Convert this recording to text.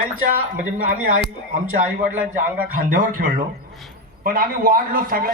त्यांच्या म्हणजे आम्ही आमच्या आई वडिलांच्या अंगा खांद्यावर खेळलो, पण आम्ही वाढलो सगळ्या.